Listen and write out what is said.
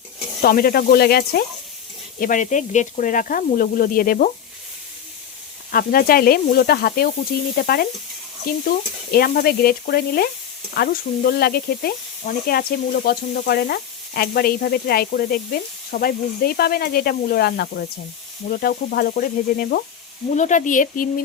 টমেটোটা গলে গেছে। এবার এতে গ্রেট করে রাখা মূলোগুলো দিয়ে দেব। আপনারা চাইলে মূলোটা হাতেও কুচিয়ে নিতে পারেন, কিন্তু এরমভাবে গ্রেট করে নিলে আরও সুন্দর লাগে খেতে। অনেকে আছে মূলো পছন্দ করে না, একবার এইভাবে ট্রাই করে দেখবেন, সবাই বুঝতেই পাবে না যে এটা মূলো রান্না করেছেন। মূলোটাও খুব ভালো করে ভেজে নেব। মূলোটা দিয়ে 3 মিনিট।